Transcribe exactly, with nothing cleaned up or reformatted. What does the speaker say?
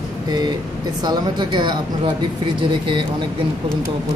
এই সালামিটাকে আপনারা ডিপ ফ্রিজে রেখে অনেক দিন পর্যন্ত।